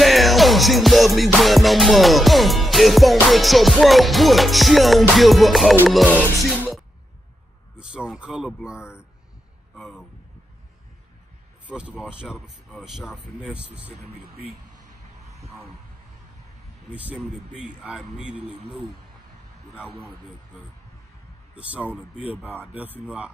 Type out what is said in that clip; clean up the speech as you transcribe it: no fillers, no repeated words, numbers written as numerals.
Down, she love me when I'm up. If I'm rich or broke, what? She don't give a hold up. She love the song Colorblind. First of all, shout out to Sean Finesse for sending me the beat. When he sent me the beat, I immediately knew what I wanted the song to be about. I definitely knew.